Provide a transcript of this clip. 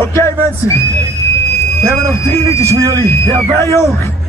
Oké mensen, we hebben nog 3 liedjes voor jullie. Ja, wij ook.